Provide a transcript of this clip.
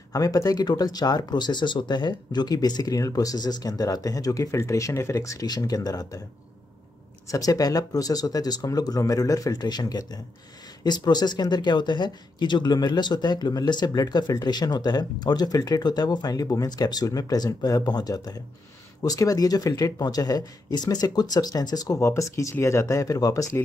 हमें पता है कि टोटल 4 प्रोसेसेस होता है जो कि basic renal processes के अंदर आते हैं, जो कि फिल्ट्रेशन या फिर एक्सक्रीशन के अंदर आता है। सबसे पहला प्रोसेस होता है जिसको हम लोग ग्लोमेरुलर फिल्ट्रेशन कहते हैं। इस प्रोसेस के अंदर क्या होता है कि जो ग्लोमेरुलस होता है, ग्लोमेरुलस से ब्लड का फिल्ट्रेशन होता है और जो फिल्ट्रेट होता है वो finally Bowman's capsule में प्रेजेंट पहुंच जाता है। उसके बाद ये जो फिल्ट्रेट पहुंचा है इसमें से कुछ सब्सटेंसेस को वापस खींच लिया जाता है या फिर वापस ले